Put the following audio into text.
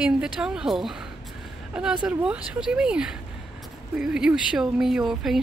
In the town hall. And I said, what? What do you mean? You show me your painting.